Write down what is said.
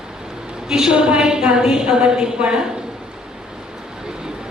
Kishorbhai Gandhi અમરદીપવાળા.